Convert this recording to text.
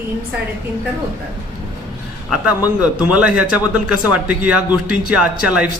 3-3.5 तर होतात. आता मग तुम्हाला ह्याच्याबद्दल कसं वाटतं की या गोष्टींची आजच्या लाईफ